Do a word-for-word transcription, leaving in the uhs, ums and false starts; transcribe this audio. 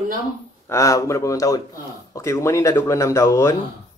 Ah, rumah dua puluh enam tahun. Ha. Okey, rumah ni dah dua puluh enam tahun. Ha.